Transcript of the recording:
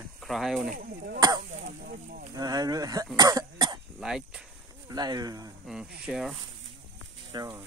Khara haiune. Like. Like. Share. Share.